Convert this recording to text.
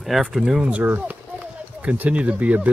Afternoons are continue to be a bit.